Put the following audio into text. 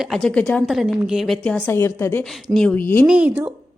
ಅಜಗಜಾಂತರ ನಿಮಗೆ ವ್ಯತ್ಯಾಸ ಇರ್ತದೆ. ನೀವು ಏನೇ ಇದ್ದರೂ.